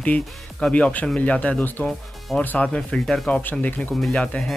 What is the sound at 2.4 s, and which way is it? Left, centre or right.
Speech, centre.